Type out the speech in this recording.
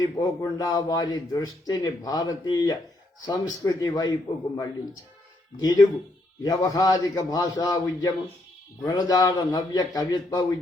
పోకుండా వారి దృష్టిని భారతీయ సంస్కృతి వైపుకు మళ్లించారు. గిడుగు వ్యవహారిక భాషా ఉద్యమం, గురజాడ నవ్య కవిత్వ.